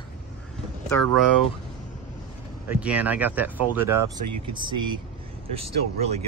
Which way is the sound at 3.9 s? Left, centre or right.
Right.